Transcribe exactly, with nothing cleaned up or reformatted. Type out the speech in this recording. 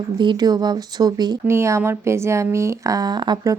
Video বা ছবি নিয়ে আমার পেজে আমি আপলোড।